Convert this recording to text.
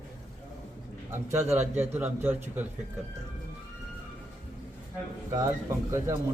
आमच्याच राज्यातून आमच्यावर चिखलफेक करतायत. काल पंकजा.